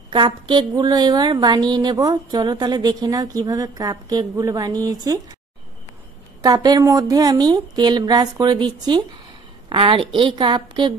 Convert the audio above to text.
Cup কেকগুলো এবার বানিয়ে নেব। চলো তাহলে দেখে নাও কিভাবে কাপ কেকগুলো বানিয়েছি। কাপের মধ্যে আমি তেল ব্রাশ করে দিচ্ছি। আর এই কাপ কেক।